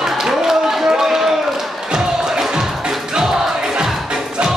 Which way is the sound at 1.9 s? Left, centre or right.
Centre.